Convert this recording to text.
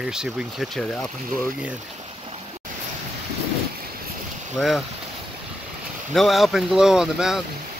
Here, see if we can catch that Alpenglow again. Well, no Alpenglow on the mountain.